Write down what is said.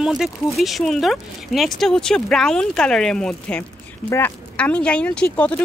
মধ্যে খুবই সুন্দর। নেক্সটটা হচ্ছে ব্রাউন কালারের মধ্যে। আমি জানি না ঠিক কতটুকু।